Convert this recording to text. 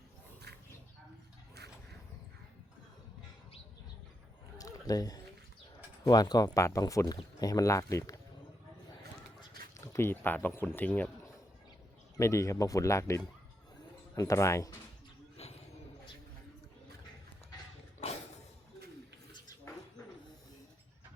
เลย เมื่อวานก็ปาดบางฝุ่นครับไม่ให้มันลากดิน พี่ปาดบางฝุ่นทิ้งครับ ไม่ดีครับบางฝุ่นลากดิน อันตราย